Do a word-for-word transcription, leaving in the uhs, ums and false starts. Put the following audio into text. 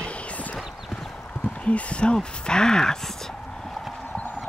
He's, he's so fast.